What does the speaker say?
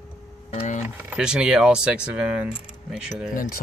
You're just gonna get all 6 of them and make sure they're.